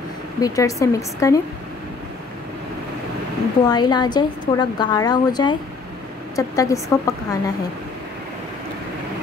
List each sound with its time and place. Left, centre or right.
0.4 s a woman's voice: centre
3.6 s a woman's voice: centre